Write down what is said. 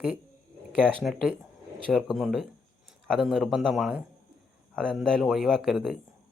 Cashew nut ചേർക്കുന്നുണ്ട്. അത് നിർബന്ധമാണ്, അതെന്തായാലും ഒഴിവാക്കരുത്.